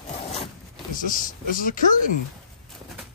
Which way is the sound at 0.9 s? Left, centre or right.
Left.